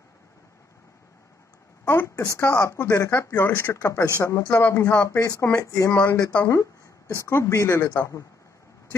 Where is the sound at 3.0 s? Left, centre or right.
Left.